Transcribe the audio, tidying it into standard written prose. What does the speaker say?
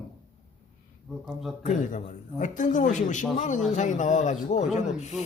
그 감사 때. 그러니까 말이죠. 아니, 뜬금없이 뭐 10만 원 인상이 나와가지고 저도.